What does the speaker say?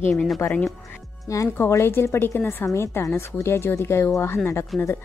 എന്ന് പറഞ്ഞു. ഞാൻ കോളേജിൽ പഠിക്കുന്ന സമയത്താണ് സൂര്യ ജ്യോതിക വിവാഹം നടക്കുന്നത്.